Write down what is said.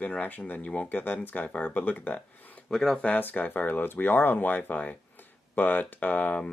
Interaction, then you won't get that in Skyfire. But look at that. Look at how fast Skyfire loads. We are on Wi-Fi, but